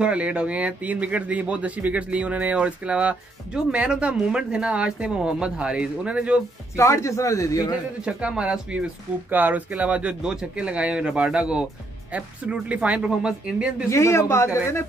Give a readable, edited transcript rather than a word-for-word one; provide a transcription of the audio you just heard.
थोड़ा लेट हो गए हैं। 3 विकेट ली, बहुत अच्छी विकेट्स ली उन्होंने। और इसके अलावा जो man of the moment थे ना आज थे मोहम्मद हारिस, उन्होंने जो स्टार्ट जिस तरह दे दिया, पीछे से जो छक्का मारा स्कूप का, और उसके अलावा जो 2 छक्के लगाए रबाडा को, absolutely fine performance. Indian भी यही हम बात कर रहे हैं ना।